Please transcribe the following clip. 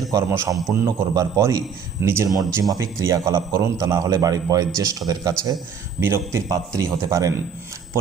কর্ম সম্পূর্ণ করবার পরই নিজের মর্জি মাফিক ক্রিয়াকলাপ করুন, তা না হলে বাড়ির বয়োজ্যেষ্ঠদের কাছে বিরক্তির পাত্রী হতে পারেন।